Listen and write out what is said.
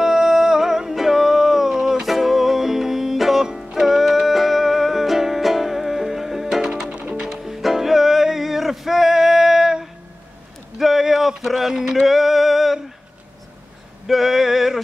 Handa som bakte. Døyr fe, døya frender, døyr.